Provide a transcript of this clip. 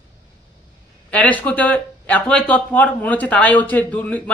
Arrest করতে এতটাই তৎপর, মনে হচ্ছে তারাই হচ্ছে।